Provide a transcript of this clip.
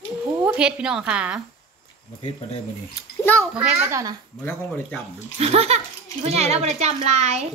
โอ้โห เผ็ดพี่น้องค่ะ บ่เผ็ดปานใดมื้อนี้ น้อง บ่เผ็ดบ่เจ้านะ บ่แล้วของบ่ได้จ้ำ พ่อใหญ่เราบ่ได้จ้ำหลาย